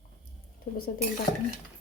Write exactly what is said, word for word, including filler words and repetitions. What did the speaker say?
थोडंसं तेल टाकून.